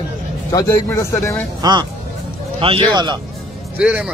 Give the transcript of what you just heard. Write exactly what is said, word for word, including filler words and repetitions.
चाचा एक मिनट रास्ता दे में। हाँ हाँ ये वाला। जेर अहमद।